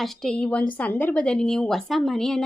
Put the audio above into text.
ಅಷ್ಟೇ. ಈ ಒಂದು ಸಂದರ್ಭದಲ್ಲಿ ನೀವು ಹೊಸ ಮನೆಯನ್ನು.